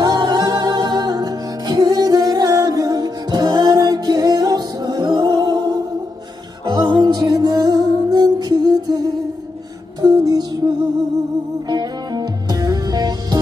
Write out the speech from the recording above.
그대라면 바랄 게 없어요. 언제나 난 그대뿐이죠.